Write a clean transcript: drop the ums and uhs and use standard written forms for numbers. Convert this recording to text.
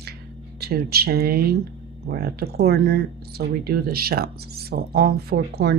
2 chain, we're at the corner, so we do the shells. So all 4 corners.